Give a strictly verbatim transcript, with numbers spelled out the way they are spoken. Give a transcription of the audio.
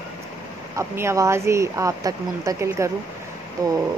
अपनी आवाज़ ही आप तक मुंतकिल करूँ। तो।